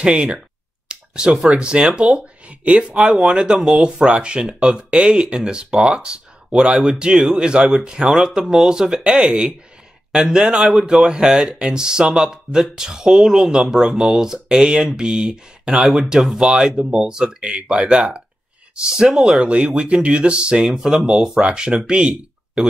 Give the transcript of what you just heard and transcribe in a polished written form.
So for example, if I wanted the mole fraction of A in this box, what I would do is I would count up the moles of A, and then I would go ahead and sum up the total number of moles A and B, and I would divide the moles of A by that. Similarly, we can do the same for the mole fraction of B. It